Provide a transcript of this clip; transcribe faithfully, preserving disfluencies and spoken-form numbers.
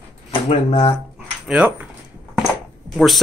Good win, Matt. Yep. We're